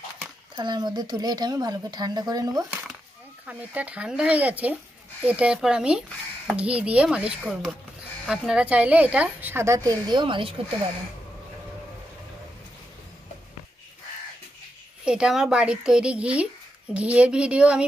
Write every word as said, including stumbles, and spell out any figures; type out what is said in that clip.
থালার মধ্যে তুলে এটা আমি ভালো করে ঠান্ডা করে নেব। খামিরটা ঠান্ডা হয়ে গেছে, এটা এরপর আমি ঘি দিয়ে মালিশ করব। আপনারা চাইলে এটা সাদা তেল দিয়েও মালিশ করতে পারেন। এটা আমার বাড়ির তৈরি ঘি। ঘিয়ের ভিডিও আমি।